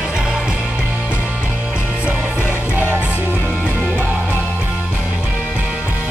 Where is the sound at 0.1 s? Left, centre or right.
Centre.